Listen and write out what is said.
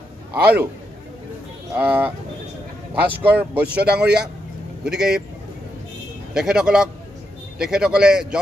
আৰু ভাস্কৰ বৈশ্য ডাঙৰীয়া। গতিকে তেখেতসকলে।